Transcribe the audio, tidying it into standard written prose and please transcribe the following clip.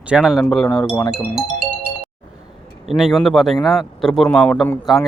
Channel நண்பர்கள் அனைவருக்கும் வணக்கம்ங்க. இன்றைக்கி வந்து பார்த்திங்கன்னா திருப்பூர் மாவட்டம்.